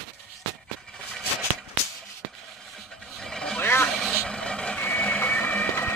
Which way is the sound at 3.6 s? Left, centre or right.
Left.